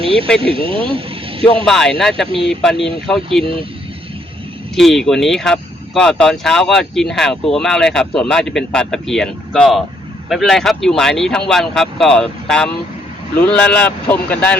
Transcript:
นี้ไปถึง ช่วงบ่ายน่าจะมีปลานิลเข้ากิน ถี่กว่านี้ครับ ก็ตอนเช้าก็กินห่างตัวมากเลยครับ ส่วนมากจะเป็นปลาตะเพียน ก็ไม่เป็นไรครับอยู่หมายนี้ทั้งวันครับ ก็ตามลุ้นและรับชมกันได้